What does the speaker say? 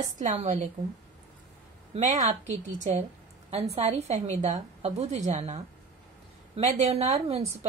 अस्सलाम वालेकुम। मैं आपकी टीचर अंसारी फहमीदा अबू दुजाना। मैं देवनार म्यूनसिपल।